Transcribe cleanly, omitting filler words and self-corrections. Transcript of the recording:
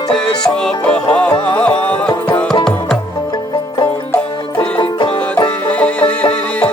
যে সব হারালাম, হলাম ভিখারি।